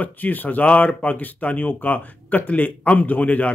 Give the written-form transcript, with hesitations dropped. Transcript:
25,000 पाकिस्तानियों का कत्ल अम्द होने जा।